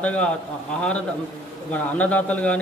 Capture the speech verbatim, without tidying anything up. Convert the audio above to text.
ఆహార మన అన్నదాతలు కానీ.